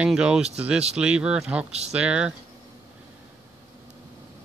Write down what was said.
Goes to this lever, it hooks there.